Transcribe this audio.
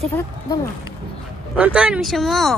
Vamos lá. O Antônio me chamou.